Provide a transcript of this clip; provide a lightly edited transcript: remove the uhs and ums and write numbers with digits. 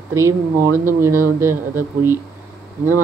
ഇത്രയും മുകളിൽ നിന്ന് വീണതുകൊണ്ട് അത് പോയി. അങ്ങനെ.